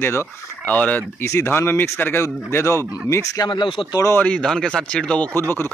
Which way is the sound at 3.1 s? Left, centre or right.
Left.